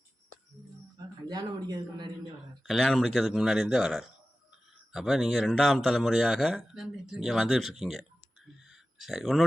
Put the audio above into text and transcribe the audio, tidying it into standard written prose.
கல்யாணம் முடிக்கிறதுக்கு முன்னாடி இருந்தே வர்றார். கல்யாணம் முடிக்கிறதுக்கு முன்னாடி இருந்தே வர்றார். அப்போ நீங்கள் ரெண்டாம் தலைமுறையாக இங்கே வந்துகிட்டு இருக்கீங்க. சரி, உன்னுடைய.